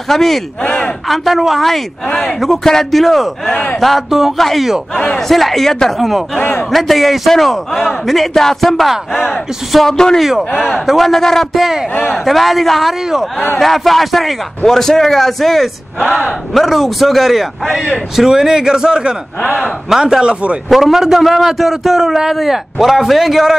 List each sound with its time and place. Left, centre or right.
0.1 s a man's voice: centre
4.9 s speech: left
5.3 s speech: centre
5.9 s a man's voice: centre
9.8 s speech: centre
10.6 s a man's voice: centre
19.4 s speech: centre
20.0 s speech: centre
20.7 s a man's voice: centre